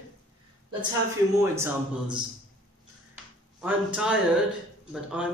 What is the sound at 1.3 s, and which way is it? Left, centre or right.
Speech, centre.